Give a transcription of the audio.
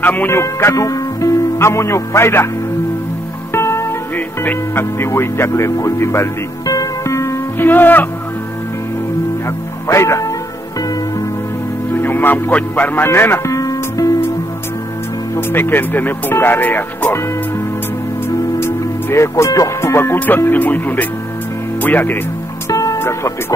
Amuñu kaddu, amuñu fayda, ñuy fecc ak di woy jagleel ko ndimbal lii. Yoo ñàkk fayda. Suñu maam Kocc Barma nee na su fekkente ne bu nga rey as gor, dee ko jox suba gu jot li muy dunde, bu yàggee nga soppi ko.